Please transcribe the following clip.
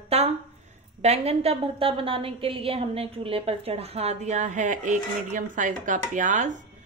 बैंगन का भरता बनाने के लिए हमने चूल्हे पर चढ़ा दिया है एक मीडियम साइज का प्याज।